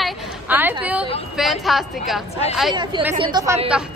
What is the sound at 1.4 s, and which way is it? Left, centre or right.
Speech, centre.